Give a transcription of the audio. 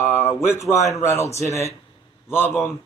With Ryan Reynolds in it. Love him.